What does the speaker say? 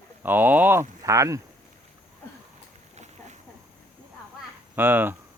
อ๋อ ทัน นึกออกว่า เออ